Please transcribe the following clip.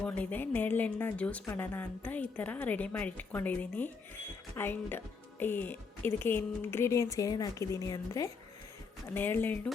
ತೊಗೊಂಡಿದ್ದೆ. ನೇರಳೆಹಣ್ಣನ್ನ ಜ್ಯೂಸ್ ಮಾಡೋಣ ಅಂತ ಈ ಥರ ರೆಡಿ ಮಾಡಿ ಇಟ್ಕೊಂಡಿದ್ದೀನಿ. ಆ್ಯಂಡ್ ಇದಕ್ಕೆ ಇಂಗ್ರೀಡಿಯೆಂಟ್ಸ್ ಏನೇನು ಹಾಕಿದ್ದೀನಿ ಅಂದರೆ ನೇರಳೆಹಣ್ಣು.